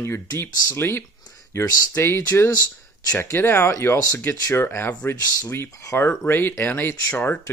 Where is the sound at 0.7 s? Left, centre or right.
Left.